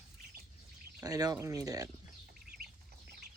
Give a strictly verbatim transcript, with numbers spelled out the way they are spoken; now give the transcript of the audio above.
ไอ้ดอกมันมีแดด